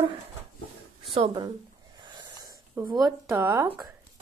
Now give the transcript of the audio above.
Собран. Вот так.